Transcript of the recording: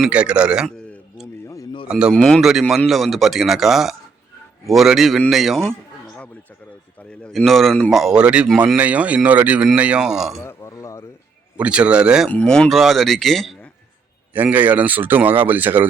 கேட்குறாரு. அந்த 3 அடி மண்ணில் வந்து பார்த்தீங்கன்னாக்கா ஒரு அடி விண்ணையும் இன்னொரு ஒரு அடி மண்ணையும் இன்னொரு அடி விண்ணையும் பிடிச்சிடுறாரு. மூன்றாவது அடிக்கு எங்கே இடம்னு சொல்லிட்டு மகாபலி சக்கரவர்த்தி.